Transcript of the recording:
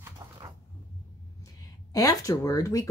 Afterward, we